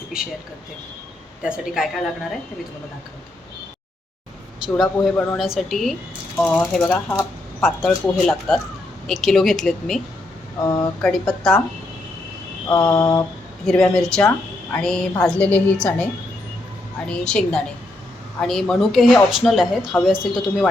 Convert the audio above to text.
Recipe share करते. त्यासाठी काय काय लागणार आहे ते मी तुम्हाला दाखवते. चिवडा पोहे बनवण्यासाठी हे बघा, हा पातळ पोहे लागतात. 1 किलो घेतलेत मी. कढीपत्ता, हिरव्या मिरच्या आणि भाजलेलेही चणे आणि शेंगदाणे आणि मनुके हे ऑप्शनल आहेत. हवे असतील तर तुम्ही.